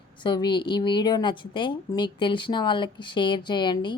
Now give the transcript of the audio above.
So ఈ video నచ్చితే మీకు తెలిసిన వాళ్ళకి షేర్ చేయండి.